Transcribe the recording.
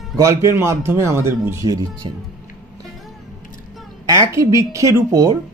গল্পের মাধ্যমে আমাদের বুঝিয়ে দিচ্ছেন। একই বৃক্ষের উপর